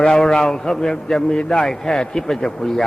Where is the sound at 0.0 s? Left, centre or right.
Centre.